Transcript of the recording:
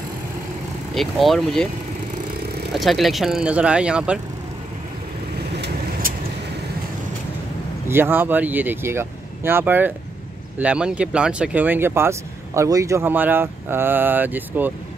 एक और मुझे अच्छा कलेक्शन नज़र आया यहाँ पर। यहाँ पर ये देखिएगा, यहाँ पर लेमन के प्लांट्स रखे हुए हैं इनके पास। और वही जो हमारा जिसको